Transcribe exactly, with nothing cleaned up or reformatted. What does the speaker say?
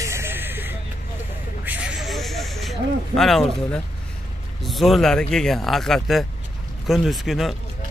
Mana o'rtoqlar, zo'rlari kelgan haqiqatda kunduz kuni.